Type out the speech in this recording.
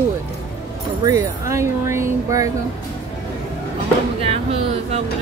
For real, onion ring burger. My mama got hers over.